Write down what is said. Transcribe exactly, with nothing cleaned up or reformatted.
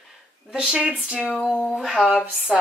The shades do have some.